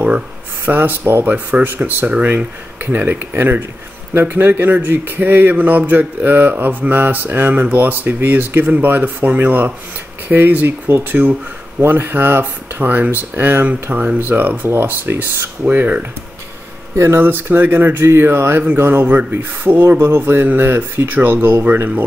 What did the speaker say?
Fastball by first considering kinetic energy. Now, kinetic energy K of an object of mass m and velocity v is given by the formula K is equal to 1/2 times m times velocity squared. Yeah, now this kinetic energy, I haven't gone over it before, but hopefully in the future I'll go over it in more